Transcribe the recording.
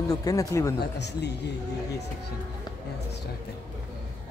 बंदूक है, नकली बंदूक? असली। ये सेक्शन यहाँ से स्टार्ट है।